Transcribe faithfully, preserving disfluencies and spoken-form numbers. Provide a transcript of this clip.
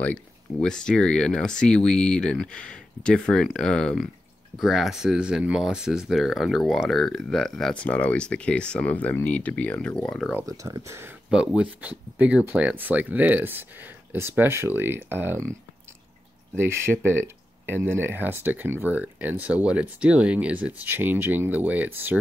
Like wisteria. Now seaweed and different um, grasses and mosses that are underwater, that that's not always the case. Some of them need to be underwater all the time. But with pl- bigger plants like this, especially, um, they ship it and then it has to convert. And so what it's doing is it's changing the way its